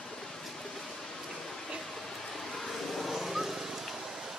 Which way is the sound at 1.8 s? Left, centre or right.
Centre.